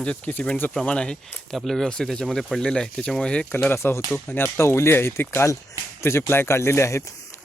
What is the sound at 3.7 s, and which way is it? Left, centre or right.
Speech, left.